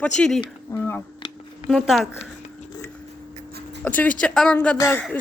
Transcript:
Płacili. No. No tak. Oczywiście Alan gada,